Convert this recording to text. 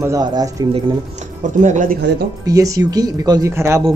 मज़ा आ रहा है स्ट्रीम देखने में। और तुम्हें अगला दिखा देता हूँ PSU की, because ये ख़राब हो।